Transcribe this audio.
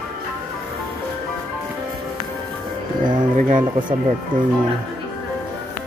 Yan, regalo ko sa birthday niya.